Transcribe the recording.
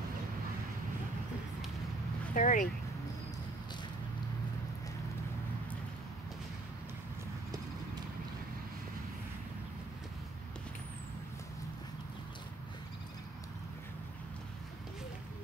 30.